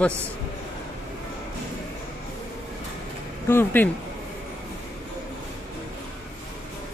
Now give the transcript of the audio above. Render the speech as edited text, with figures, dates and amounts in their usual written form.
Bus 2:15.